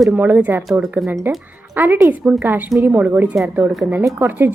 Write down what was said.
കുരുമുളക് ചേർത്ത് കൊടുക്കുന്നുണ്ട്. 1/2 ടീസ്പൂൺ കാശ്മീരി മുളക് പൊടി ചേർത്ത് കൊടുക്കുന്നുണ്ട്. കുറച്ച്